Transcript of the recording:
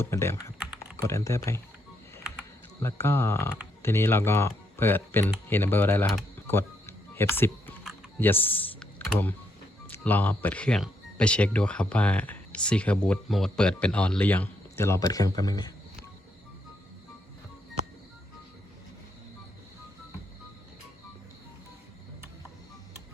เหมือนเดิมครับ กด enter ไป แล้วก็ทีนี้เราก็เปิดเป็น enable ได้แล้วครับ กด F10 yes ครับผม รอเปิดเครื่องไปเช็คดูครับว่า Secure Boot Mode เปิดเป็น on หรือยัง เดี๋ยวรอเปิดเครื่องแป๊บนึงเนี่ย